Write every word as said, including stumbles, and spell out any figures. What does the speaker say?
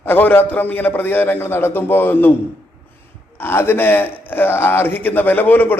അഹോരാത്രം ഇങ്ങനെ പ്രതികാരങ്ങൾ നടത്തുമ്പോൾ ഒന്നും അതിനെ അർഹിക്കുന്ന വില പോലും.